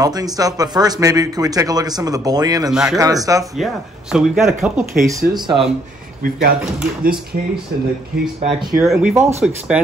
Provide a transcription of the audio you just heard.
Smelting stuff, but first maybe can we take a look at some of the bullion and that kind of stuff? Yeah, so we've got a couple cases. We've got this case and the case back here, and we've also expanded.